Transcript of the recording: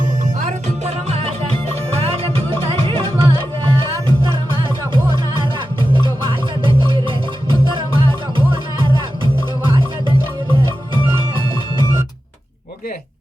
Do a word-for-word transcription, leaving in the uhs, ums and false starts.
अरे तू तर माझा राजा, तू तर माझा, तू तर माझा होणारा वाचा धनी रे, तू तर माझा होणारा वाचा धनी रे. ओके.